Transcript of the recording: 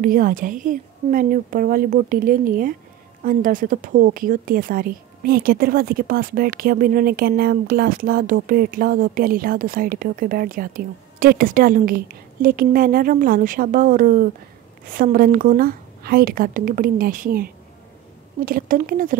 आ जाएगी। मैंने ऊपर वाली बोटी लेनी है, अंदर से तो फोक ही होती है सारी। मैं क्या दरवाजे के पास बैठ के अब इन्होंने कहना है ग्लास ला दो, प्लेट ला दो, प्याली ला दो, साइड पे होके बैठ जाती हूँ। स्टेटस डालूंगी, लेकिन मैं ना रमलान शाबा और समरन को ना हाइड कर दूंगी, बड़ी नैशी हैं, मुझे लगता है उनकी नज़र।